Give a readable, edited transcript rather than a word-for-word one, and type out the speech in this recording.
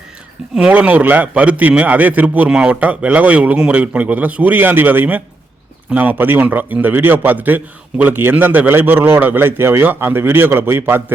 மூலனூரில் பருத்தியுமே அதே திருப்பூர் மாவட்டம் வெள்ளகோயில் ஒழுங்குமுறை விற்பனை கூடத்தில் சூரியகாந்தி விதையுமே நாம் பதிவு பண்ணுறோம். இந்த வீடியோ பார்த்துட்டு உங்களுக்கு எந்தெந்த விளைபொருளோட விலை தேவையோ அந்த வீடியோக்களை போய் பார்த்து.